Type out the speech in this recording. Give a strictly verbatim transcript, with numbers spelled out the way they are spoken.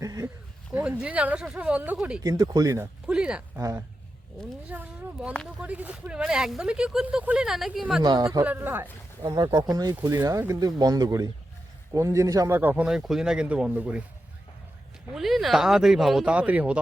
কোন জিনিস আমরা সবসময় বন্ধ করি কিন্তু খুলি না? খুলি না। হ্যাঁ। কোন জিনিস আমরা সবসময় বন্ধ করি কিন্তু খুলি, মানে একদমই কি কিন্তু খুলি না, নাকি মাঝে মধ্যে খোলা টোলা হয়? আমরা কখনোই খুলি না কিন্তু বন্ধ করি। কোন জিনিস আমরা কখনোই খুলি না কিন্তু বন্ধ করি? খুলি না। তাড়াতাড়ি ভাবো, তাড়াতাড়ি ভাবো।